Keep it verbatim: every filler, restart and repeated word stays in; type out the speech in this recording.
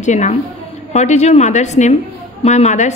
যে নাম। What is your mother's name? My mother's.